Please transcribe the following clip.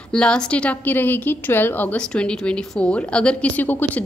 Last date आपकी रहेगी 12 अगस्त 2024। अगर किसी को कुछ